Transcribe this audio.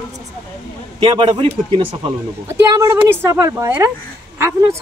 त्यहाँबाट पनि फुत्किन सफल हुनुभयो। त्यहाँबाट पनि सफल भएर आफ्नो।